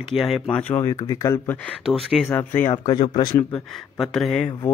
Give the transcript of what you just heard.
किया है पांचवा विकल्प, तो उसके हिसाब से आपका जो प्रश्न पत्र है वो।